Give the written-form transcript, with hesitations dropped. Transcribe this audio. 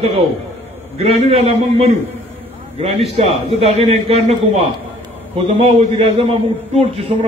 دغه ګرانی راله موږ منو، ګرانی شته، زه د هغې نه انکار نه کوم، خو زما وزیر اعظم موږ ټول چې څومره.